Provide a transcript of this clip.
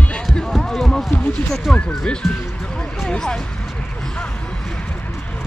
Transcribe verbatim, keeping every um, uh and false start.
A ja mam w tych bucikach komfort, wiesz? Jest.